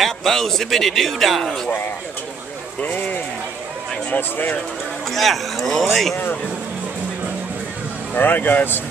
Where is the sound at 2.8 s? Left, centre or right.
Left.